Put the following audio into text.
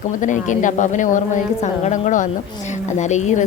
തന്നെ എനിക്ക് എന്റെ അപ്പാപ്പനെ ഓർമ്മ, എനിക്ക് സങ്കടം കൂടെ വന്നു. എന്നാലും ഈ.